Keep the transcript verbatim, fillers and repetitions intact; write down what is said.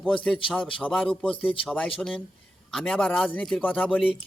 উপস্থিত সব সবার উপস্থিত সবাই শোনেন, আমি আবার রাজনীতির কথা বলি।